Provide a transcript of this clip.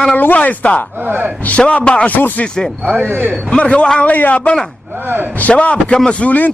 Lagu haystaa Shabaab baa canshuur siiseen. Marka waxaan la yaabana Shabaabka mas-uuliyiinta.